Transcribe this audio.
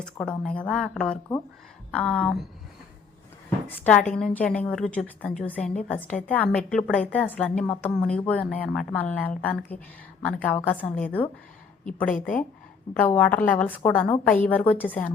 కూడా ఉన్నాయి కదా, అక్కడ వరకు స్టార్టింగ్ నుంచి ఎండింగ్ వరకు చూపిస్తాను, చూసేయండి. ఫస్ట్ అయితే ఆ మెట్లు ఇప్పుడైతే అసలు అన్నీ మొత్తం మునిగిపోయి ఉన్నాయి అనమాట. మనల్ని వెళ్ళటానికి మనకి అవకాశం లేదు ఇప్పుడైతే. ఇప్పుడు ఆ వాటర్ లెవెల్స్ కూడాను పై వరకు వచ్చేసాయి.